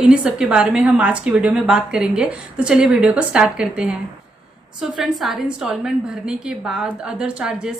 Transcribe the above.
इन्हीं सब के बारे में हम आज की वीडियो में बात करेंगे। तो चलिए वीडियो को स्टार्ट करते हैं। सो फ्रेंड्स, सारे इंस्टॉलमेंट भरने के बाद अदर चार्जेस